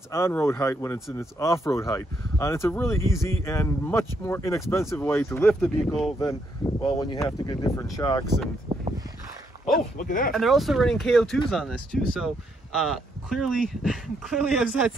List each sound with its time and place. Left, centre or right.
0.1 s speech: centre
6.8 s speech: left
8.7 s a sound: right
9.9 s speech: left
10.3 s speech: centre